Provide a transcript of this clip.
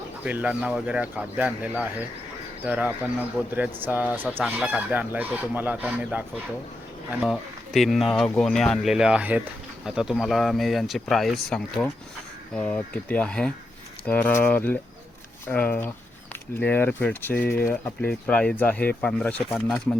पिल्लांना वगैरे खाद्य आणलेलं आहे. तर आपण गोदरेजचा असा चांगला खाद्य आणला आहे, तो तुम्हाला आता मी दाखवतो. आणि तीन गोणे आणलेल्या आहेत. आता तुम्हाला मी यांची प्राईस सांगतो किती आहे. तर लेअर फीडची आपली प्राईज आहे 1550. म्हणजे.